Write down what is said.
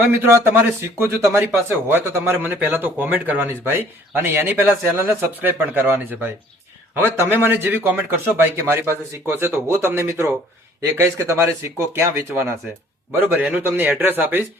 હવે મિત્રો, આ તમારે સિક્કો જો તમારી પાસે હોય તો તમારે મને પહેલા તો કોમેન્ટ કરવાની છે ભાઈ, અને એની પહેલા ચેનલને સબસ્ક્રાઇબ પણ કરવાની છે ભાઈ. હવે તમે મને જેવી કોમેન્ટ કરશો ભાઈ કે મારી પાસે સિક્કો છે, તો હું તમને મિત્રો એ કહીશ કે તમારે સિક્કો ક્યાં વેચવાના છે, બરોબર? એનું તમને એડ્રેસ આપીશ.